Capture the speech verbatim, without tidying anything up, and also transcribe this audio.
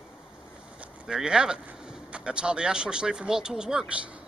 There you have it. That's how the Ashlar Slate from Walttools works.